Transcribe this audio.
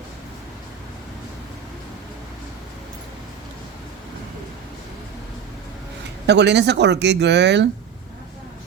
Naguli na sa Corky, girl.